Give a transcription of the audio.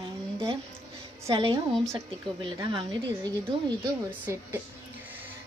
இந்த சிலையும் ஓம் சக்தி கோவிலில் தான் வாங்கிட்டு. இதுவும் ஒரு செட்டு.